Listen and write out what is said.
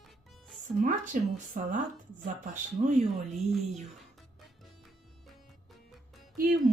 Смачимо салат запашною олією. І